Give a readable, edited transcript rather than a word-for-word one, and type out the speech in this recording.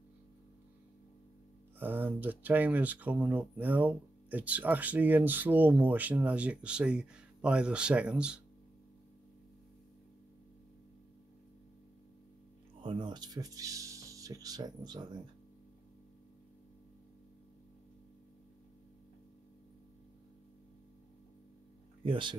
And the time is coming up now. It's actually in slow motion, as you can see by the seconds. Oh no, it's 56 seconds, I think. Yes,